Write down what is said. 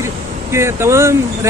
के तमाम।